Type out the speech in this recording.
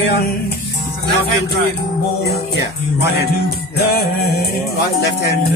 Left hand drive. Yeah, right hand. Yeah. Right, left hand.